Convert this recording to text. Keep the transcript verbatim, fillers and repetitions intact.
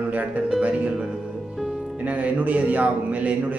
அடுத்தடுத்த வரிகள் வருது. என்ன என்னுடையது யாவும் இல்லை என்னுடைய.